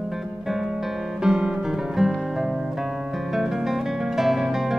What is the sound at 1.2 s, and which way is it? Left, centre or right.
Guitar, centre.